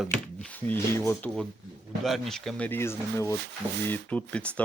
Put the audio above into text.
І от ударничками різними, от, і тут підстав.